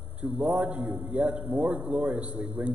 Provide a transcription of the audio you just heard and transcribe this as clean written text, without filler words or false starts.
To laud you yet more gloriously when